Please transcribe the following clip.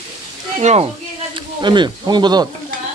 형, 에미, 송이버섯.